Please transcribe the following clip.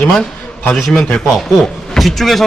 봐주시면 될 것 같고, 뒤쪽에서.